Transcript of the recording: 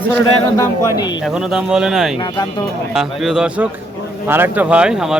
এখন দাম কয়নি। এখনো দাম বলে নাই। না, দাম তো। প্রিয় দর্শক, আর একটা ভাই আমার।